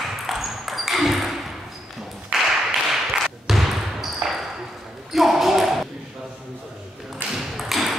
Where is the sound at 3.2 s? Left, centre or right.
Centre.